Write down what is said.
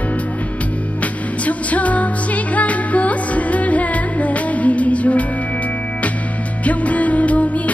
정처 없이 갈 곳을 헤매이죠. 병들을.